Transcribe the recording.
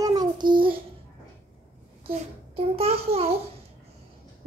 Monkey, तुम कैसे आए?